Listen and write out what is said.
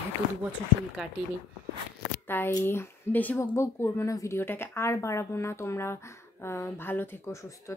যেহেতু 2 বছর চুল কাটিনি, তাই বেশি বকবক করবো না, ভিডিওটাকে আর বাড়াবো না। তোমরা ভালো থেকো, সুস্থ।